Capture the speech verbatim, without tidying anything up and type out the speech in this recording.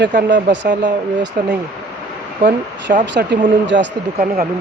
प्रेक्षकांना बसायला व्यवस्था नाही, पण शॉपसाठी म्हणून जास्त दुकान घालून.